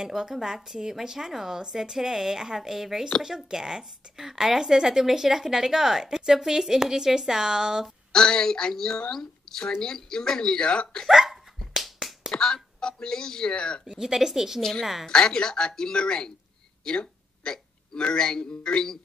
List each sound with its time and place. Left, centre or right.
0.0 s a woman's voice: centre
8.1 s a woman's voice: centre
11.1 s a sound: centre
12.3 s a sound: centre
12.8 s speech: centre
13.8 s a woman's voice: centre
14.6 s a woman's voice: centre
15.0 s speech: centre